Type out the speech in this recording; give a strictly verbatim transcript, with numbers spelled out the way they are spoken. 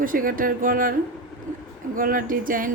কুশি কাটার গলার গলার ডিজাইন।